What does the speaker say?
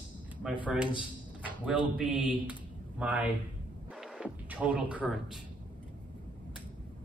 My friends, will be my total current.